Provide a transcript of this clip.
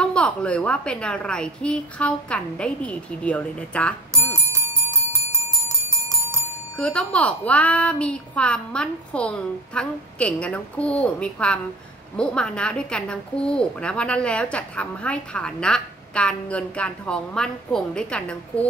ต้องบอกเลยว่าเป็นอะไรที่เข้ากันได้ดีทีเดียวเลยนะจ๊ะ คือต้องบอกว่ามีความมั่นคงทั้งเก่งกันทั้งคู่มีความมุมานะด้วยกันทั้งคู่นะเพราะนั้นแล้วจะทำให้ฐานะการเงินการทองมั่นคงด้วยกันทั้งคู่